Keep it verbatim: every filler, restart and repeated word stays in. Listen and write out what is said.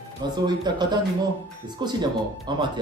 まあ、そういった方にも少しでもアマテ